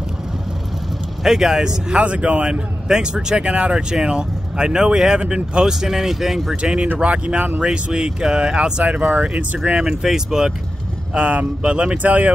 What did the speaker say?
Hey guys, how's it going? Thanks for checking out our channel. I know we haven't been posting anything pertaining to Rocky Mountain Race Week outside of our Instagram and Facebook, but let me tell you,